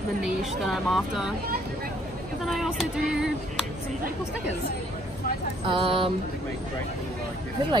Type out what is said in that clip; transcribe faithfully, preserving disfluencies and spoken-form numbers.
The niche that I'm after. But then I also do some pretty cool stickers. Um, who did I